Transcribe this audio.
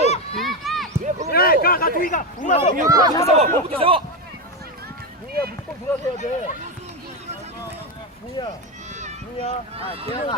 왜 가, 가, 동이가. 돌아서. 몸부터 세워, 몸부터 세워. 동이야, 무조건 돌아서 해야 돼. 동이야, 동이야.